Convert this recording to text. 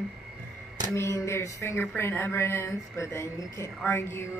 I mean, there's fingerprint evidence, but then you can argue.